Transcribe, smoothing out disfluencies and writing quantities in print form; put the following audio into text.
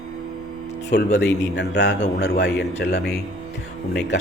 சொல்வதை நீ நன்றாக உணர்வாய் என் செல்லமே. உன்னை.